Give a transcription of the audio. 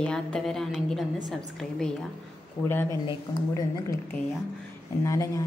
ചെയ്യാത്തവരാണെങ്കിൽ ഒന്ന് സബ്സ്ക്രൈബ് ചെയ്യുക, കൂടാതെ ബെല്ലൈക്കണും കൂടി ഒന്ന് ക്ലിക്ക് ചെയ്യുക. എന്നാലേ ഞാൻ